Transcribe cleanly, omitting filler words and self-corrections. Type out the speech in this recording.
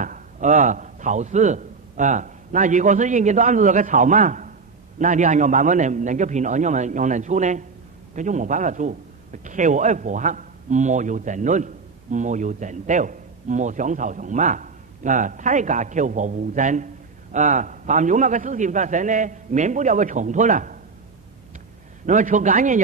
啊，吵事啊。那如果是应该都按照个吵嘛，那你还有办法能够平安，样能处呢？这就没办法处。口爱和合，莫有争论，莫有争斗，莫相吵相骂啊！大家口和无争啊，凡有嘛个事情发生呢，免不了个冲突了。那么出家人。